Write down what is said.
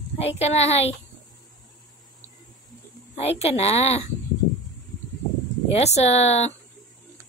Hi ka na, hi. Hi ka na. Yes, ah.